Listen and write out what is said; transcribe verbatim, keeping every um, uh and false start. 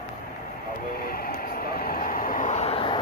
Але стан.